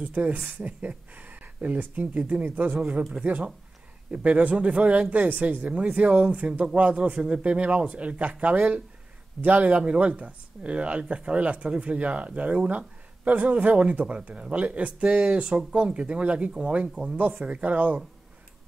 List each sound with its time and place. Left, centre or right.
0.0 s a woman's voice: right
17.6 s a woman's voice: right